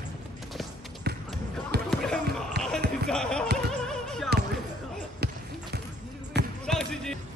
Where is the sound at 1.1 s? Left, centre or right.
Right.